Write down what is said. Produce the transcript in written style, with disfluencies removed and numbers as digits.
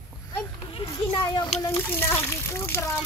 Ay, ginaya mo lang sinabi ko. Grabe.